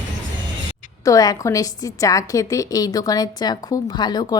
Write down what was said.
তো এখন এসেছি চা খেতে। এই দোকানের চা খুব ভালো।